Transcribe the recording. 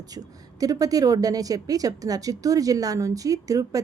Tirupati road అనే చెప్పి చెప్తున్నారు. చిత్తూరు జిల్లా నుంచి తిరుపతి.